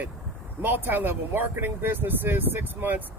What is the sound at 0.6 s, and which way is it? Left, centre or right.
Speech, right.